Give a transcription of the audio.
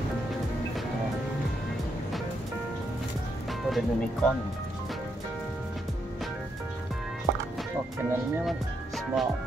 Oh, the Numicon. Oh, channelnya small.